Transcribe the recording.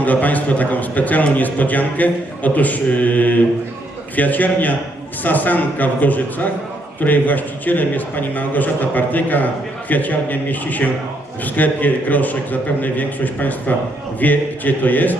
Dla Państwa taką specjalną niespodziankę. Otóż kwiaciarnia Sasanka w Gorzycach, której właścicielem jest pani Małgorzata Partyka. Kwiaciarnia mieści się w sklepie Groszek. Zapewne większość Państwa wie, gdzie to jest.